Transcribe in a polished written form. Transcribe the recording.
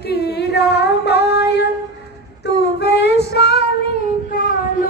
की रामायण तू वैशाली का।